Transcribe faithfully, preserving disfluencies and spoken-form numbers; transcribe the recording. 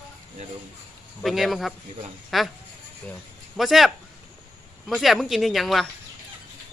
ยาดม เป็นไงบ้างครับ มีฝรั่ง ฮะ บ่แซ่บบ่แซ่บมึงกินเฮ็ดหยังวะ?